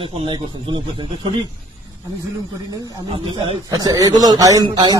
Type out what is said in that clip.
অন্যায় করছেন, জুলুম করছেন, এটা সঠিক? আমি জুলুম করি নাই, আমি আচ্ছা, এগুলো আইন।